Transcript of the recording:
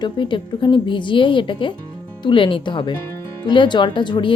ওপিঠ একটুখানি ভিজিয়েই এটাকে তুলে নিতে হবে। তুলে জলটা ঝরিয়ে।